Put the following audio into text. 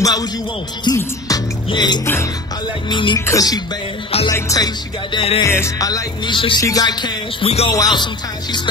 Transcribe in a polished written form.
Buy what you want. Yeah, I like Nene 'cause she bad. I like Tay, she got that ass. I like Nisha, she got cash. We go out sometimes, she.